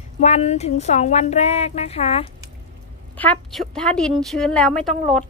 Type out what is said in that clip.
วันถึง2วันแรกนะคะ ถ้าดินชื้นแล้วไม่ต้องลด